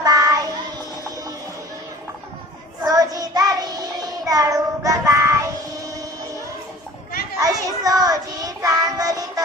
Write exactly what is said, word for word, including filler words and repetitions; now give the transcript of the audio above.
बाई, सोजी तरी दळू ग बाई, अशी सोजी चांगली.